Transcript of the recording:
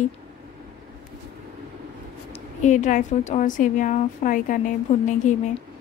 ये dry fruits और सेवियाँ fry करने, भूनने घी में।